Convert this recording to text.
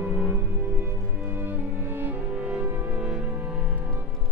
(no speech)